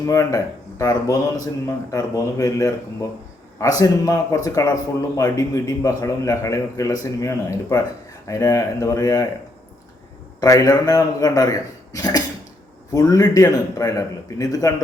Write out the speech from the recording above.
വേണ്ടേ? ടർബോ എന്ന് പറഞ്ഞ സിനിമ ടർബോ എന്ന പേരിൽ ഇറക്കുമ്പോൾ ആ സിനിമ കുറച്ച് കളർഫുള്ളും അടിയും ഇടിയും ബഹളവും ലഹളയും ഒക്കെയുള്ള സിനിമയാണ്. അതിനെ എന്താ പറയുക, ട്രെയിലറിനെ നമുക്ക് കണ്ടറിയാം, ഫുൾ ഇടിയാണ് ട്രെയിലറിൽ. പിന്നെ ഇത് കണ്ടു.